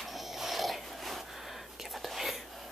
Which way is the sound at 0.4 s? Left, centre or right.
Centre.